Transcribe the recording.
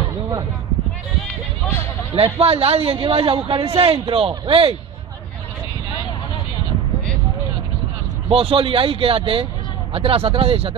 No va. La espalda, alguien que vaya a buscar el centro. ¡Ey! Vos, Oli, ahí quédate. Atrás, atrás de ella.